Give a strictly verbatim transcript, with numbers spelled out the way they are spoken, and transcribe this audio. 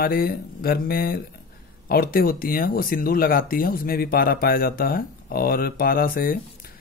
हमारे घर में औरतें होती हैं वो सिंदूर लगाती हैं, उसमें भी पारा पाया जाता है और पारा से।